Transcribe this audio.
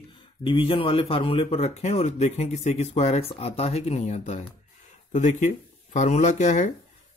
Division वाले फार्मूले पर रखें और देखें कि sec square x आता है कि नहीं आता है। तो देखिए फार्मूला क्या है?